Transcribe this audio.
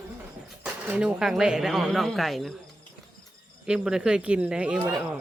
เมนูครั้งแรกได้อ่อมน่องไก่นะ เองบ่ได้เคยกินนะเองบ่ได้อ่อม